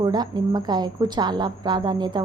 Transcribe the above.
కూడా నిమ్మకాయకు చాలా ప్రాధాన్యత.